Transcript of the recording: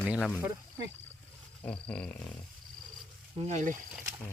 นี่แล้วมัน เอาดูนี่ โอ้โห ใหญ่เลย